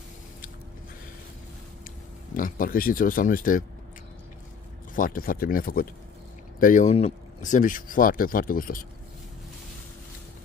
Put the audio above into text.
Da, parcă șnițelul ăsta nu este foarte, foarte bine făcut. Dar e un sandwich foarte, foarte gustos.